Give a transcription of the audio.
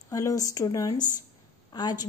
Hello students, आज।